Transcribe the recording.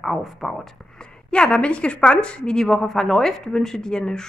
aufbaut. Ja, dann bin ich gespannt, wie die Woche verläuft. Wünsche dir eine